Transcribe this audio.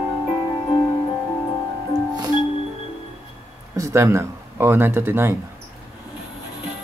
What's the time now? Oh, 9:39.